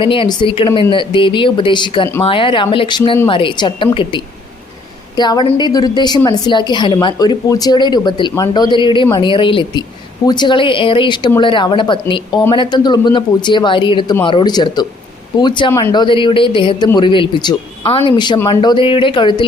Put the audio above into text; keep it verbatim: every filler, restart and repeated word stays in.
അനുസരിക്കണമെന്ന് ദേവിയെ ഉപദേശിക്കാൻ മായ രാമലക്ഷ്മണന്മാരെ ചട്ടം കെട്ടി. രാവണന്റെ ദുരുദ്ദേശം മനസ്സിലാക്കിയ ഹനുമാൻ ഒരു പൂച്ചയുടെ രൂപത്തിൽ മണ്ഡോദരിയുടെ മണിയറയിലെത്തി. പൂച്ചകളെ ഏറെ ഇഷ്ടമുള്ള രാവണപത്നി ഓമനത്തം തുളുമ്പുന്ന പൂച്ചയെ വാരിയെടുത്ത് മാറോട് ചേർത്തു. പൂച്ച മണ്ഡോദരിയുടെ ദേഹത്ത് മുറിവേൽപ്പിച്ചു. ആ നിമിഷം മണ്ഡോദരിയുടെ കഴുത്തിൽ.